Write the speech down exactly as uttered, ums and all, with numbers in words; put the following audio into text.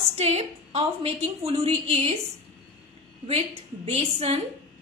Step of making Phuluri is with besan.